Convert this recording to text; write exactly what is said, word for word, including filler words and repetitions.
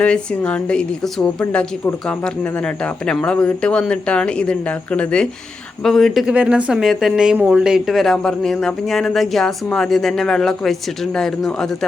വെച്ചിങ്ങാണ്ട് ഇതിക്ക് സോപ്പ് ഉണ്ടാക്കി കൊടുക്കാൻ പറഞ്ഞതാണ് കേട്ടോ. അപ്പം നമ്മളെ വീട്ടിൽ വന്നിട്ടാണ് ഇത് ഉണ്ടാക്കണത്. അപ്പോൾ വീട്ടിലേക്ക് വരുന്ന സമയത്ത് തന്നെ ഈ മോൾഡായിട്ട് വരാൻ പറഞ്ഞിരുന്നു. അപ്പം ഞാനെന്താ ഗ്യാസും ആദ്യം തന്നെ വെള്ളമൊക്കെ വെച്ചിട്ടുണ്ടായിരുന്നു. അത്.